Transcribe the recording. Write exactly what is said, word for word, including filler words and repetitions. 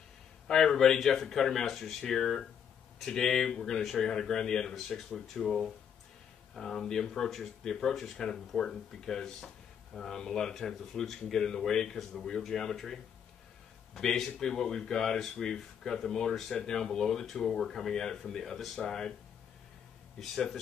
Hi everybody, Jeff at Cuttermasters here. Today we're going to show you how to grind the end of a six flute tool. Um, the approach is, the approach is kind of important because um, a lot of times the flutes can get in the way because of the wheel geometry. Basically what we've got is we've got the motor set down below the tool. We're coming at it from the other side. You set the